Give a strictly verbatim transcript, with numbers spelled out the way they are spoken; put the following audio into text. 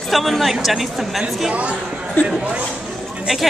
Someone like Jenny Semensky, A K.